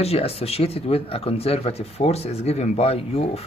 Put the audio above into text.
Energy associated with a conservative force is given by U of.